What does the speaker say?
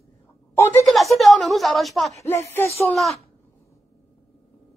On dit que la CEDEAO ne nous arrange pas. Les faits sont là.